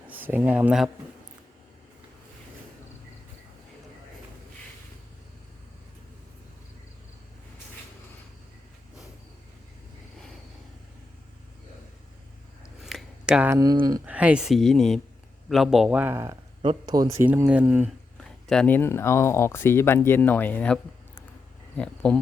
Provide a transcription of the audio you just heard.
สวยงามนะครับ การให้สีนี่ เราบอกว่ารถโทนสีน้ำเงิน จะเน้นเอาออกสีบานเย็นหน่อยนะครับ เนี่ยผม